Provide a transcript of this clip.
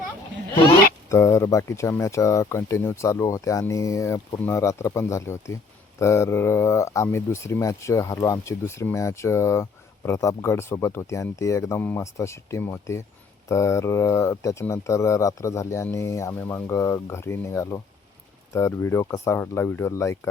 तर बाकीच्या match continue चालू होत्या आणि पूर्ण रात्र पण झाली होती. तर आम्ही दुसरी मॅच हरलो. आमची दुसरी मॅच प्रतापगडसोबत होती आणि ती एकदम मस्त अशी टीम होती. तर त्याच्यानंतर रात्र झाली आणि आम्ही मग घरी निघालो. तर व्हिडिओ कसा वाटला, व्हिडिओ लाईक करा.